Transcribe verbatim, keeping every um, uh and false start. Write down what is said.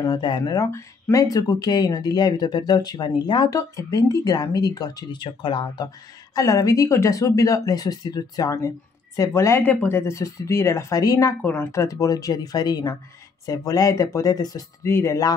Tenero, mezzo cucchiaino di lievito per dolci vanigliato e venti grammi di gocce di cioccolato. Allora vi dico già subito le sostituzioni. Se volete potete sostituire la farina con un'altra tipologia di farina. Se volete potete sostituire l'acqua.